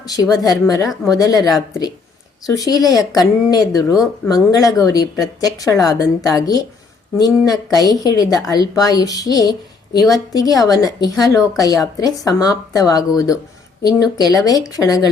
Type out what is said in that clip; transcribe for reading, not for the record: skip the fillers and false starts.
ಶಿವಧರ್ಮರ ಮೊದಲ ರಾತ್ರಿ. ಸುಶೀಲೆಯ ಕಣ್ಣೆದುರು ಮಂಗಳಗೌರಿ ಪ್ರತ್ಯಕ್ಷಳಾದಂತಾಗಿ, ನಿನ್ನ ಕೈ ಹಿಡಿದ ಅಲ್ಪಾಯುಷ್ಯಿ ಇವತ್ತಿಗೆ ಅವನ ಇಹಲೋಕ ಯಾತ್ರೆ ಸಮಾಪ್ತವಾಗುವುದು. ಇನ್ನು ಕೆಲವೇ ಕ್ಷಣಗಳಲ್ಲಿ.